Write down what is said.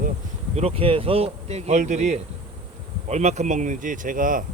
이렇게 해서 벌들이 얼마큼 먹는지 제가.